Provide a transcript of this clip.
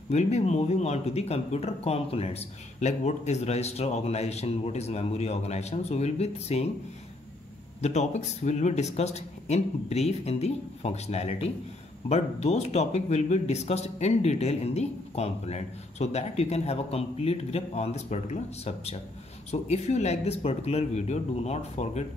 We'll be moving on to the computer components, like what is register organization, what is memory organization. So we'll be seeing the topics will be discussed in brief in the functionality, but those topics will be discussed in detail in the component, so that you can have a complete grip on this particular subject. So if you like this particular video, do not forget